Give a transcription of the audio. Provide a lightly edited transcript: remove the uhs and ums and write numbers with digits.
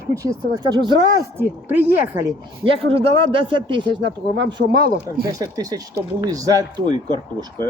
Чистила. Кажу: "Здрасте, приїхали". Я кажу, дала 10 тисяч на похорон. Вам що, мало? Так 10 тисяч то були за тою картошкою.